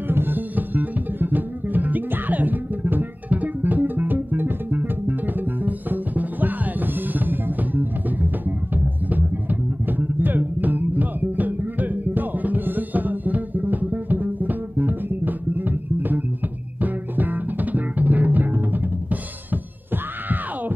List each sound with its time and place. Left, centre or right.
0.1 s music: right